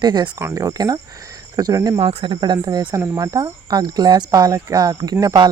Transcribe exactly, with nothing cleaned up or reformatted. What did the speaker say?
తీసేసుకోండి, ఓకేనా? సో చూడండి, మాకు సరిపడంత వేసాను అనమాట. ఆ గ్లాస్ పాల, ఆ గిన్నె పాల.